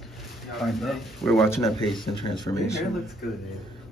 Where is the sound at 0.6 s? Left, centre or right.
Centre.